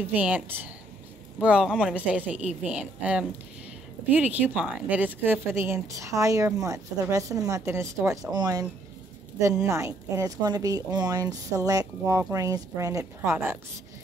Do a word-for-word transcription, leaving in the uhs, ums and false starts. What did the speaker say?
Event. Well, I won't even say it's an event. Um, beauty coupon that is good for the entire month, for the rest of the month, and it starts on the ninth, and it's gonna be on select Walgreens branded products.